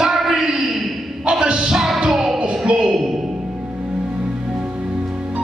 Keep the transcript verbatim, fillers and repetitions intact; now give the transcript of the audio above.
Valley of the shadow of law.